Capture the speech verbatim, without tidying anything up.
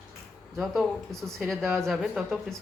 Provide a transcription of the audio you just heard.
যত কিছু ছেড়ে দেওয়া যাবে তত কিছু।